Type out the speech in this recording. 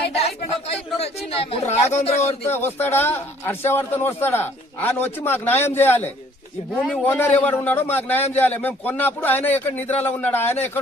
ఇప్పుడు రాఘవేంద్ర వస్తాడా, హర్షవర్ధన్ వస్తాడా? ఆయన వచ్చి మాకు న్యాయం చేయాలి. ఈ భూమి ఓనర్ ఎవరు ఉన్నాడో మాకు న్యాయం చేయాలి. మేము కొన్నప్పుడు ఆయన ఎక్కడ నిద్రలో ఉన్నాడు, ఆయన ఎక్కడ.